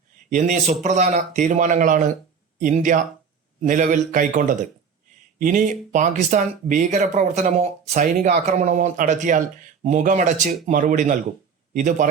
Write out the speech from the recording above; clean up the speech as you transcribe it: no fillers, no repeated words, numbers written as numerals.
എന്നീ സുപ്രധാന തീരുമാനങ്ങളാണ് ഇന്ത്യ നിലവിൽ കൈക്കൊണ്ടത്. ഇനി പാകിസ്ഥാൻ ഭീകരപ്രവർത്തനമോ സൈനിക ആക്രമണമോ നടത്തിയാൽ മുഖമടച്ച് മറുപടി നൽകും. ഇത്.